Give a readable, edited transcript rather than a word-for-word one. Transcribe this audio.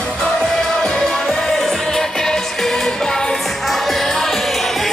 Is een raket gebouwd.